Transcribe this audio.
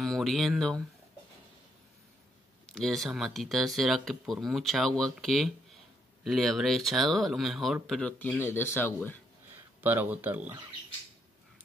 Muriendo. Esa matita, será que por mucha agua que le habré echado, a lo mejor, pero tiene desagüe para botarla.